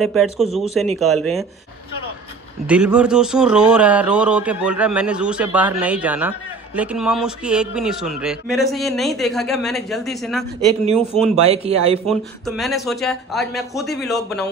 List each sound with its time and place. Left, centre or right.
0.0 s a man's voice: centre
2.6 s a man's voice: centre
11.4 s speech: centre
12.1 s a man's voice: centre